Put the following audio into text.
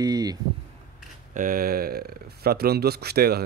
Fraturando duas costelas.